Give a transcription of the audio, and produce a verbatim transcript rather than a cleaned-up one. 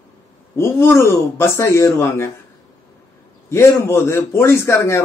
ஒவ்வொரு பஸ்ஸா ஏறுவாங்க. ஏறும்போது போலீஸ்காரங்க.